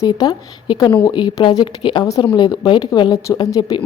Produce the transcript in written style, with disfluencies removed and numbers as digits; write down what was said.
సీత, ఇక నువ్వు ఈ ప్రాజెక్ట్కి అవసరం లేదు, బయటకు వెళ్ళొచ్చు అని చెప్పి.